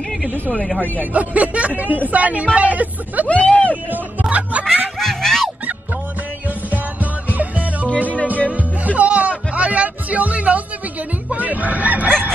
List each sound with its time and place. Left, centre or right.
1.1 s speech: right
3.3 s speech: left
3.9 s speech: right
4.9 s music: centre
7.2 s music: right
11.3 s fowl: right